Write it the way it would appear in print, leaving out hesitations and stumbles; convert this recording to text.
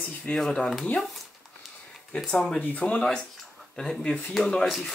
Wäre dann hier. Jetzt haben wir die 35. Dann hätten wir 34,